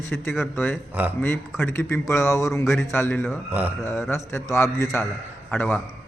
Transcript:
शेती करतोय. मी खडकी पिंपळगाववरून घरी चाललेलो. रस्त्यात तो अपघात आला आडवा.